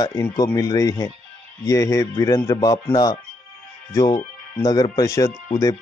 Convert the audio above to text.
इनको मिल रही हैं। ये है वीरेंद्र बापना, जो नगर परिषद उदयपुर।